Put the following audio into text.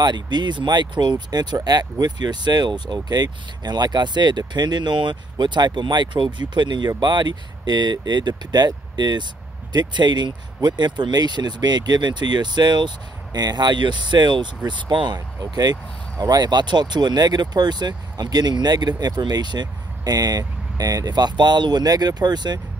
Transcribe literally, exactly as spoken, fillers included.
These microbes interact with your cells, okay? And like I said, depending on what type of microbes you put in your body, it, it that is dictating what information is being given to your cells and how your cells respond, okay? All right, if I talk to a negative person, I'm getting negative information, and, and if I follow a negative person,